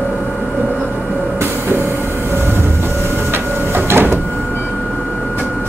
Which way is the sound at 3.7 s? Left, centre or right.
Right.